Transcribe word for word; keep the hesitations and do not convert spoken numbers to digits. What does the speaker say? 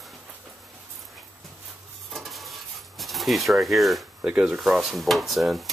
Piece right here that goes across and bolts in.